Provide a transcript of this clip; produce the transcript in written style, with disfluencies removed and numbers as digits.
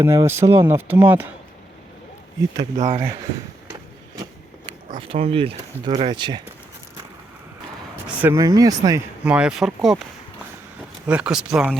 Салон, автомат і так далі. Автомобіль, до речі, семимісний, має фаркоп, легкосплавні.